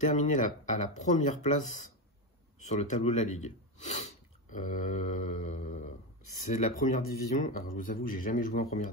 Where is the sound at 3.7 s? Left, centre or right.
Left.